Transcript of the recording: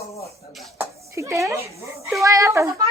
শিখতে হবে না? তোমার না তো।